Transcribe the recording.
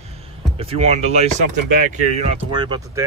If you wanted to lay something back here, you don't have to worry about the